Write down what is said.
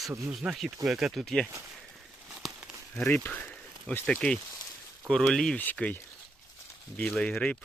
Одну знахідку, яка тут є. Гриб ось такий королівський білий гриб.